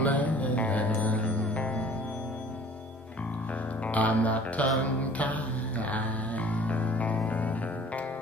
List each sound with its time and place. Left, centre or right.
0.0 s music: left
3.8 s music: left